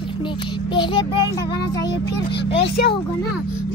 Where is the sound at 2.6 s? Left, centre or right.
Left.